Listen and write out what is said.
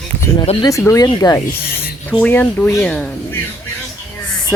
So naa ta sa duyan, guys. Duyan, duyan.